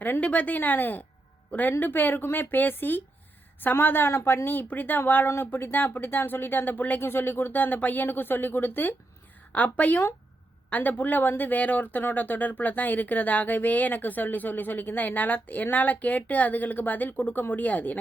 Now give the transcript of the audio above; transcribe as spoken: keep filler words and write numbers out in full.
ரெண்டு பேர்த்தையும் நான் ரெண்டு பேருக்குமே பேசி சமாதானம் பண்ணி இப்படி தான் வாழணும், இப்படி தான் அப்படி தான் சொல்லிவிட்டு அந்த பிள்ளைக்கும் சொல்லி கொடுத்து அந்த பையனுக்கும் சொல்லி கொடுத்து, அப்பையும் அந்த புள்ள வந்து வேற ஒருத்தனோட தொடர்பில் தான் இருக்கிறதாகவே எனக்கு சொல்லி சொல்லி சொல்லிக்கு தான் என்னால் என்னால் கேட்டு அதுகளுக்கு பதில் கொடுக்க முடியாது. எனக்கு.